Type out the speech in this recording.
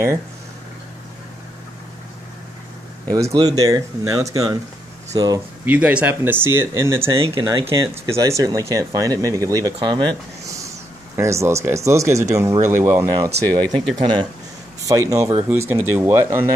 There. It was glued there, and now it's gone. So if you guys happen to see it in the tank, and I can't, because I certainly can't find it, maybe you could leave a comment. There's those guys. Those guys are doing really well now, too. I think they're kind of fighting over who's going to do what on